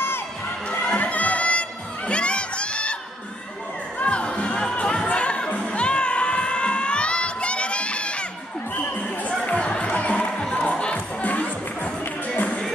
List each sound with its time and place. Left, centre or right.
0.7 s crowd: left
4.0 s music: left
9.5 s music: left